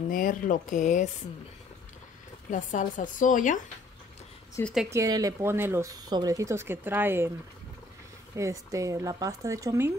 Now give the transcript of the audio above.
Poner lo que es la salsa soya. Si usted quiere, le pone los sobrecitos que trae la pasta de chomín.